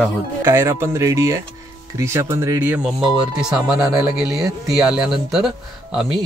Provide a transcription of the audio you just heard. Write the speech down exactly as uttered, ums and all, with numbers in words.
आहोत. कायरा पण रेडी आहे, क्रिशा पण रेडी आहे. मम्मा वरती सामान आणायला गेली आहे, ती आल्यानंतर आम्ही.